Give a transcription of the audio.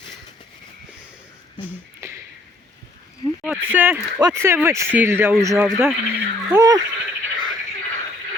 Оце весілля вже, да? О!